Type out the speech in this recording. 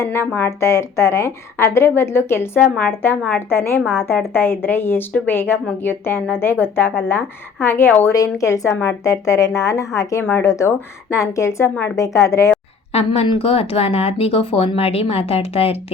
ಮಾಡ್ತಾ ಇರ್ತಾರೆ. ಅದರ ಬದಲು ಕೆಲಸ ಮಾಡ್ತಾ ಮಾಡ್ತಾನೆ ಮಾತಾಡ್ತಾ ಇದ್ದರೆ ಎಷ್ಟು ಬೇಗ ಮುಗಿಯುತ್ತೆ ಅನ್ನೋದೇ ಗೊತ್ತಾಗಲ್ಲ. ಹಾಗೆ ಅವರೇನು ಕೆಲಸ ಮಾಡ್ತಾ ಇರ್ತಾರೆ, ನಾನು ಹಾಗೆ ಮಾಡೋದು. ನಾನು ಕೆಲಸ ಮಾಡಬೇಕಾದ್ರೆ ಅಮ್ಮನಿಗೋ ಅಥವಾ ನಾದಿನಿಗೋ ಫೋನ್ ಮಾಡಿ ಮಾತಾಡ್ತಾ ಇರ್ತೀನಿ.